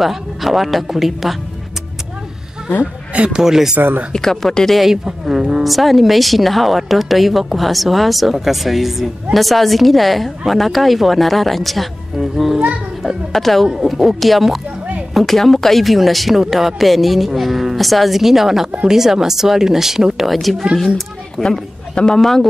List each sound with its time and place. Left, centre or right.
0.0 s a woman's voice: centre
2.8 s speech: right
3.3 s speech: centre
4.1 s a woman's voice: centre
5.0 s speech: centre
5.6 s a woman's voice: centre
13.0 s music: centre
13.7 s a woman's voice: centre
21.4 s a man's voice: left
22.2 s speech: centre